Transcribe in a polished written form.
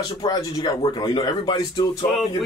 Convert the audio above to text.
Special project you got working on? You know, everybody's still talking.